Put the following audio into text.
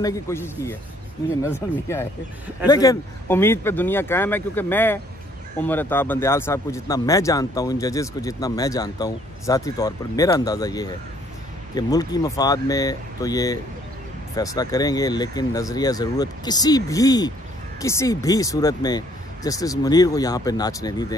की कोशिश की है, मुझे नज़र नहीं आए, लेकिन उम्मीद पे दुनिया कायम है, क्योंकि मैं उमर अता बंदियाल साहब को जितना मैं जानता हूँ, इन जजेस को जितना मैं जानता हूँ, ज़ाती तौर पर मेरा अंदाज़ा ये है कि मुल्की मफाद में तो ये फ़ैसला करेंगे, लेकिन नज़रिया ज़रूरत किसी भी सूरत में जस्टिस मुनीर को यहाँ पे नाचने नहीं देंगे।